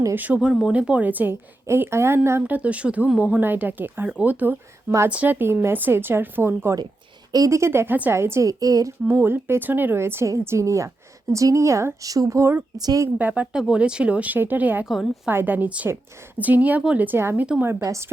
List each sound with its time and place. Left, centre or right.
0.1 s speech: right
1.6 s speech: right
2.5 s speech: centre; by 6.7 s right
7.3 s a woman's voice: right
8.4 s a woman's voice: right
9.0 s a woman's voice: right
12.0 s a woman's voice: right
13.1 s speech: right
14.8 s a woman's voice: centre
15.3 s speech: right